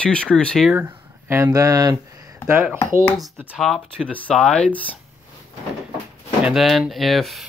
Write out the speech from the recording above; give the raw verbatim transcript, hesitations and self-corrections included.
Two screws here, and then that holds the top to the sides. And then if